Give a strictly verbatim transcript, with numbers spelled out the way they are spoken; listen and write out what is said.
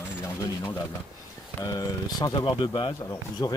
Il est en zone inondable, hein. Euh, sans avoir de base. Alors vous aurez